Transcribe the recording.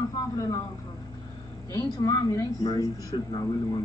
The phone for that long for? It ain't your mommy, it ain't your Bro, you sister. tripping. I really want.